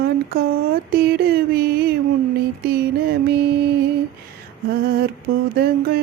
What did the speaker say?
காத்திடுவே உன்னை தினமே. அற்புதங்கள்.